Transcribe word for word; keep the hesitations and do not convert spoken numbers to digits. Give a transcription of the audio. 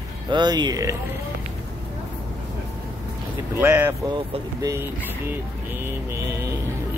Oh, yeah. I get to laugh all fucking day and shit. Yeah, man.